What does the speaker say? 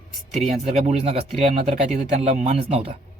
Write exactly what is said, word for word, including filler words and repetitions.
स्त्रियांचं तर काय बोलूच नका, स्त्रियांना तर काय तिथं त्यांना मानच नव्हता.